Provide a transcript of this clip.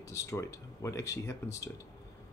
Destroyed? What actually happens to it?